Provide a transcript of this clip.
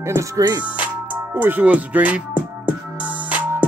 In the screen. I wish it was a dream.